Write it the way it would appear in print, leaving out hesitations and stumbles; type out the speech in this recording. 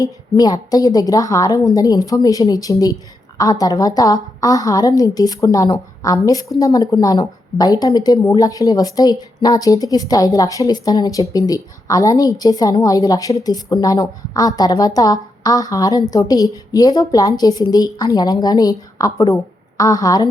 మీ అత్తయ్య దగ్గర హారం ఉందని ఇన్ఫర్మేషన్ ఇచ్చింది. ఆ తర్వాత ఆ హారం నేను తీసుకున్నాను, అమ్మేసుకుందాం అనుకున్నాను. బయట అమ్మితే 3 లక్షలే వస్తాయి, నా చేతికి ఇస్తే 5 లక్షలు ఇస్తానని చెప్పింది. అలానే ఇచ్చేశాను, 5 లక్షలు తీసుకున్నాను. ఆ తర్వాత ఆ హారంతో ఏదో ప్లాన్ చేసింది అని అనగానే అప్పుడు ఆ హారం.